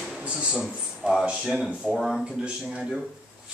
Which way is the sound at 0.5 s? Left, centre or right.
Centre.